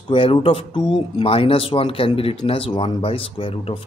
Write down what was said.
Square root of 2 minus 1 can be written as 1 by square root of